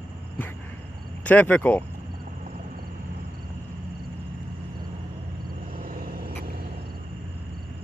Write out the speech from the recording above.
Typical.